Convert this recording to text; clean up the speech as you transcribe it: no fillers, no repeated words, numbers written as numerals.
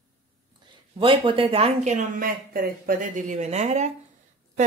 Voi potete anche non mettere il patè di olive nere,